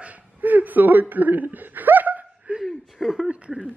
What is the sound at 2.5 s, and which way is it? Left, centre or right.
Chuckle, right.